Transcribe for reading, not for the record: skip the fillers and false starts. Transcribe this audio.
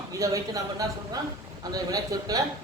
இதை வைத்து நம்ம என்ன சொல்கிறோம்? அந்த வினைச்சொற்களை.